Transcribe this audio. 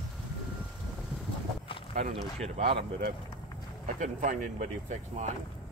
I don't know shit about them, but I couldn't find anybody to fix mine.